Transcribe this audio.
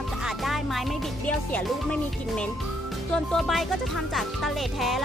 สะอาดได้ไม้ไม่บิดเบี้ยวเสียรูปไม่มีกลิ่นเหม็น ส่วนตัวใบก็จะทำจากสแตนเลสแท้